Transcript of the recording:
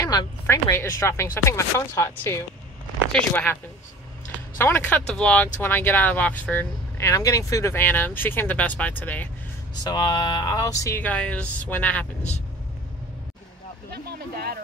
My frame rate is dropping, so I think my phone's hot too. It's usually what happens. So I want to cut the vlog to when I get out of Oxford, and I'm getting food with Anna. She came to Best Buy today. So I'll see you guys when that happens. Is that mom and dad?